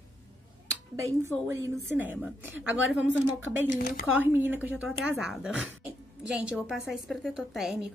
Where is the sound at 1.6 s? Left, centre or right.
Centre.